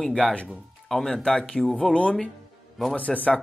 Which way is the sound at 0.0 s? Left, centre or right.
Centre.